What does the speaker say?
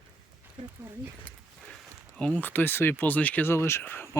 Прапори. Он хтось свої позначки залишив.